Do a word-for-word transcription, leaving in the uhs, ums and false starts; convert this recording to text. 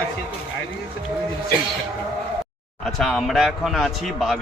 আচ্ছা, আমরা এখন আছি।